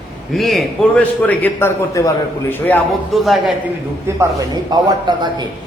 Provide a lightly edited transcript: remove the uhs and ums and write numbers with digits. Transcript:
নিয়ে প্রবেশ করে গ্রেপ্তার করতে পারবে পুলিশ। ওই আবদ্ধ জায়গায় তিনি ঢুকতে পারবেন, এই পাওয়ারটা তাকে।